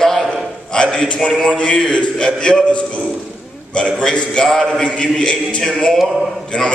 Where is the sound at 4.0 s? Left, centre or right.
Left.